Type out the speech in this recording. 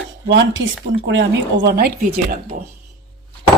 1 teaspoon করে আমি overnight ভিজিয়ে রাখবো।